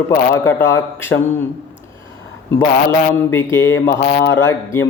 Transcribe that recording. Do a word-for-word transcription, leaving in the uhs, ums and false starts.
కృపాకటాక్షం బాలాంబికే మహారాజ్ఞి.